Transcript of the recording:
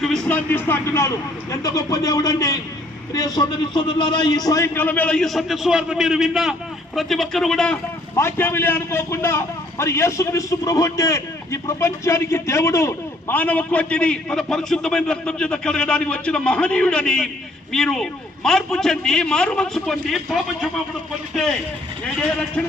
విశ్రాంతి ఇస్తా అంటున్నాడు. ఎంత గొప్ప దేవుడు అండి. ప్రియ సోదరి సోదరులారా, ఈ సాయంకాలం వేళ ఈ సత్య సువార్త మీరు విన్నా ప్రతి ఒక్కరు కూడా మాకేమిలే అనుకోకుండా, మరి యేసుక్రీస్తు ప్రభు అంటే ఈ ప్రపంచానికి దేవుడు, మానవ కోటిని తన పరిశుద్ధమైన రక్తం చేత కడగడానికి వచ్చిన మహనీయుడని మీరు మార్పు చెంది, మారు మనసు పొంది, పాప క్షమాపణ పొందితే నేడే రక్షణ.